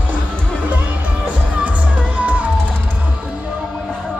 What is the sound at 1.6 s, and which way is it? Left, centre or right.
Music, right.